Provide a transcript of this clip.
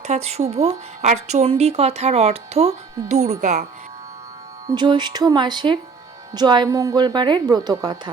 অর্থাৎ শুভ, আর চণ্ডী কথার অর্থ দুর্গা। জ্যৈষ্ঠ মাসের জয় মঙ্গলবারের ব্রতকথা।